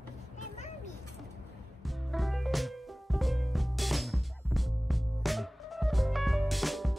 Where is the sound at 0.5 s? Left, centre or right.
Centre.